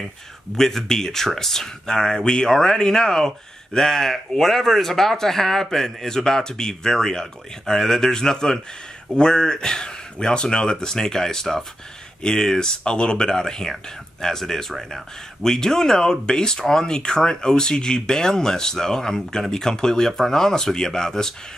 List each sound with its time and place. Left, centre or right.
0.6 s speech: centre